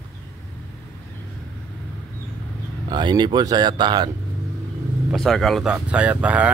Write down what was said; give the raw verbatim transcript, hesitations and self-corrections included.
Nah, ini pun saya tahan. Pasal kalau tak saya tahan.